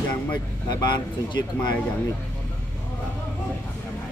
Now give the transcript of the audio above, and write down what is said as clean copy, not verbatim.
យ៉ាងម៉េចដែលបានសញ្ជាតិខ្មែរយ៉ាងនេះ?